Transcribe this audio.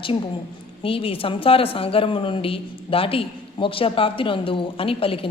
అర్చింపుము. Navy సంసార సాగరము నుండి దాటి మోక్షప్రాప్తి నొందువు అని పలికెను.